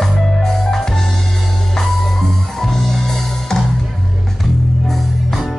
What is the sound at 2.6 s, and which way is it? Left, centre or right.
Music, centre.